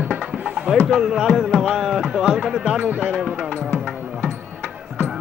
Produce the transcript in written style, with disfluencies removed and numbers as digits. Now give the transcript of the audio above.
బయట వాళ్ళు రాలేదు, వాళ్ళకంటే దారుణంగా తయారైపోతా ఉన్నారు.